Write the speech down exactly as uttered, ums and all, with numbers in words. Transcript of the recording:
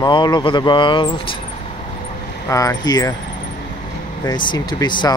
All over the world are here. They seem to be South.